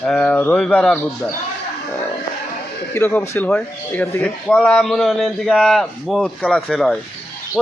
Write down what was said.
রবিবার আর বুধবার। কীরকম সেল হয় এখান থেকে? কলা মনে হয় এখান থেকে বহুত কলা সেল হয়।